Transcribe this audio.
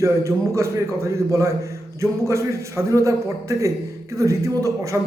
জম্মু কাশ্মীরের কথা যদি বলা হয়, জম্মু কাশ্মীর স্বাধীনতার পর থেকে কিন্তু রীতিমতো অশান্ত।